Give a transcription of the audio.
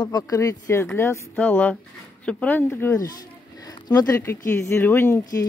Покрытие для стола. Все правильно ты говоришь? Смотри, какие зелененькие.